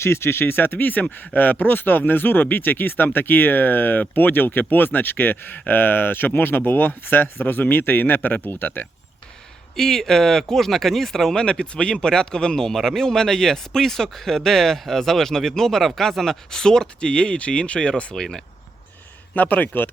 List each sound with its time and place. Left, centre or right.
0.0 s speech: left
9.7 s speech: centre
11.4 s speech: left
19.3 s speech: left